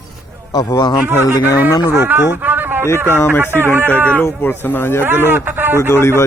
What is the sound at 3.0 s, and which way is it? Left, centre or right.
Speech, left.